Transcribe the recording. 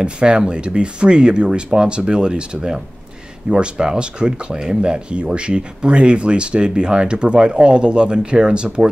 And family to be free of your responsibilities to them. Your spouse could claim that he or she bravely stayed behind to provide all the love and care and support.